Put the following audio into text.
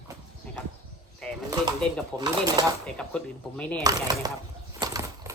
นะครับ แต่มันเล่นเล่นกับผมนี่เล่นนะครับ แต่กับคนอื่นผมไม่แน่ใจนะครับ